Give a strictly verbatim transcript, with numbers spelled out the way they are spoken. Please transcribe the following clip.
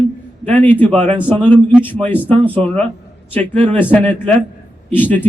Günden itibaren sanırım üç Mayıs'tan sonra çekler ve senetler işletildi.